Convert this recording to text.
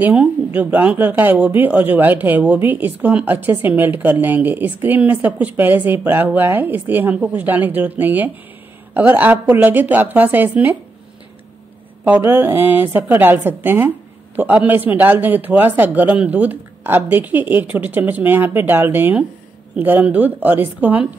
हूँ, जो brown colour का है वो भी और जो वाइट है वो भी। इसको हम अच्छे से मेल्ट कर लेंगे। इस क्रीम में सब कुछ पहले से ही पड़ा हुआ है, इसलिए हमको कुछ डालने की जरूरत नहीं है। अगर आपको लगे तो आप थोड़ा सा इसमें पाउडर शक्कर डाल सकते हैं। तो अब मैं इसमें डाल दूंगी थोड़ा सा गर्म दूध। आप देखिए एक छोटी चम्मच मैं यहाँ पे डाल रही हूँ गर्म दूध, और इसको हम